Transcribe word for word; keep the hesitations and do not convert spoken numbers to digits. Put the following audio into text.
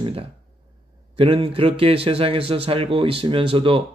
그는 그렇게 세상에서 살고 있으면서도.